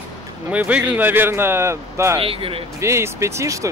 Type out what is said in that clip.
Мы выиграли, наверное, да, 2 из 5, что ли.